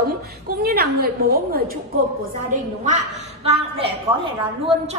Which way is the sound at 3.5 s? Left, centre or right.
Centre.